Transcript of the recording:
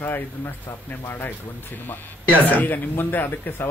ಇದನ್ನ ಸ್ಥಾಪನೆ ಮಾಡಾಯ್ತು ಒಂದು cinema. Yes, sir. ಈಗ ನಿಮ್ಮ ಮುಂದೆ ಅದಕ್ಕೆ.